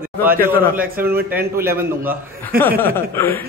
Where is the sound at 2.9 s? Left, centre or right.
Centre.